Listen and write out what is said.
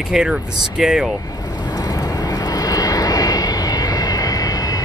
Indicator of the scale.